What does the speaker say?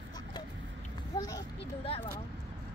He do that wrong.